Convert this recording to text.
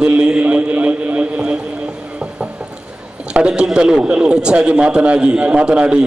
ಅದಕ್ಕಿಂತಲೂ ಹೆಚ್ಚಾಗಿ ಮಾತನಾಡಿ.